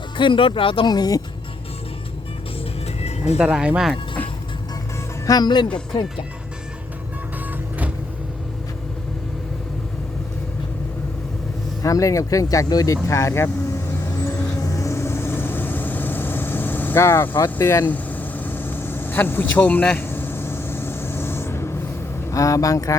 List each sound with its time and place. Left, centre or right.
0.2 s speech: left
3.3 s speech: centre
5.2 s speech: left
5.9 s speech: left
11.8 s speech: left
14.6 s vehicle: left
17.9 s vehicle: left
22.3 s speech: left